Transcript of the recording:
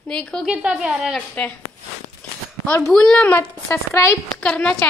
देखो कितना प्यारा लगता है। और भूलना मत सब्सक्राइब करना।